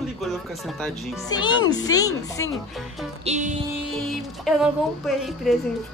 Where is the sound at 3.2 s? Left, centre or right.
Right.